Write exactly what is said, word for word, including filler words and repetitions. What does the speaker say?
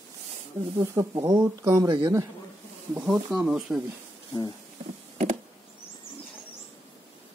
तो उसका बहुत काम रह गया ना, बहुत काम है उसमें भी। हाँ।